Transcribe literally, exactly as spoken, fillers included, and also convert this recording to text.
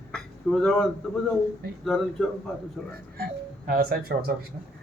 तुम्ही जावा तर जाऊ, जरा विचारून पाहतो सगळ्यांना. अ, साहेब, शेवटचा प्रश्न.